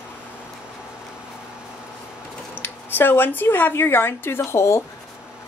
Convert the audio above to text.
So once you have your yarn through the hole,